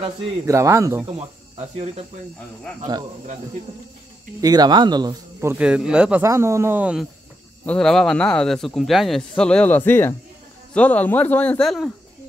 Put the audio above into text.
Así, grabando. Así como así ahorita pues, algo grandecito. Y grabándolos, porque la vez pasada no se grababa nada de su cumpleaños, solo ellos lo hacían. Solo almuerzo, vayan Estela.